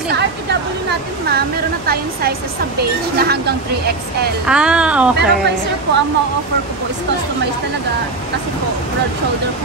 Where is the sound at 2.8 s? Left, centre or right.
Right.